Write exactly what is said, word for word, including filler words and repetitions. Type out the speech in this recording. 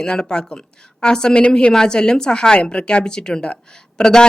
നടപ്പാക്കും. അസമിനും ഹിമാചലിനും സഹായം പ്രഖ്യാപിച്ചിട്ടുണ്ട്. പ്രധാന.